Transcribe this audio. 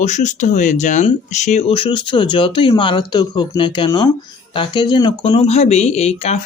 অসুস্থ হয়ে যান, সে অসুস্থ যতই মারাত্মক হোক না কেন, তাকে যেন কোনোভাবেই এই।